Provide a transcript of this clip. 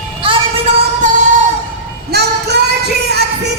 Ay binubuo ng clergy at.